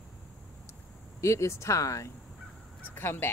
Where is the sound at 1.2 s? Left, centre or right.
Left.